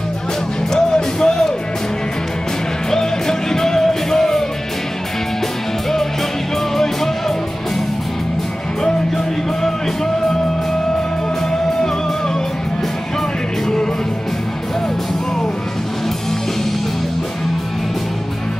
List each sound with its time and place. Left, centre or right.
0.7 s music: centre
2.9 s music: centre